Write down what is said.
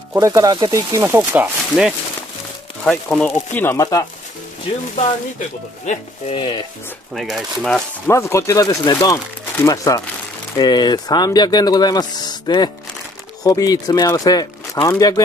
これから開けていきましょうか。ね。はい、この大きいのはまた順番にということでね、お願いします。まずこちらですね、ドン来ました。300円でございます。ね。ホビー詰め合わせ300円。